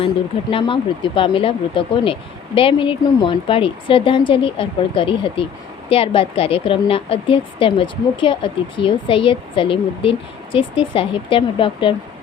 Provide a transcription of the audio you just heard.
દુર્ઘટનામાં મૃત્યુ પામેલા મૃતકોને 2 મિનિટનું મૌન પાળી શ્રદ્ધાંજલિ અર્પણ કરી હતી. ત્યારબાદ કાર્યક્રમના અધ્યક્ષ તેમજ મુખ્ય અતિથિઓ સૈયદ સલીમુદ્દીન ચિશ્તી સાહેબ તેમજ ડોક્ટર.